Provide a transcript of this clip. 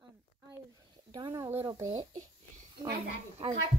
I've done a little bit.